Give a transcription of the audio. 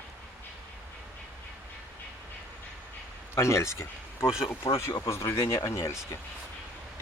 Anielskie. Prosi o pozdrowienie anielskie.